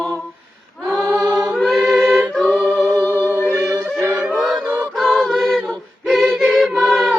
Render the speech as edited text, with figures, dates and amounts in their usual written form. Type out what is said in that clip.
А ми тую червону калину підіймемо.